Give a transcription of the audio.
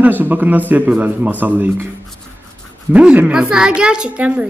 Arkadaşlar bakın nasıl yapıyorlar masalla yükü. Böyle mi Masal gerçekten böyle.